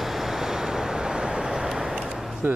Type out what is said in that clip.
是。